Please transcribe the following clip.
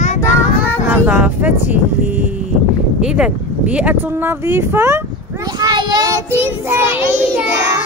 نظافته. إذا بيئة نظيفة لحياة سعيدة.